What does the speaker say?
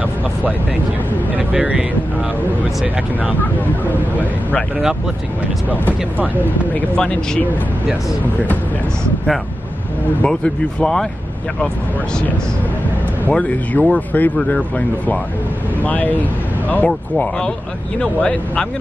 A flight, thank you, in a very, I would say, economical way. Right. But an uplifting way as well. Make it fun. Make it fun and cheap. Yes. Okay. Yes. Now, both of you fly? Yeah, of course, yes. What is your favorite airplane to fly? Or quad? Well, you know what? I'm going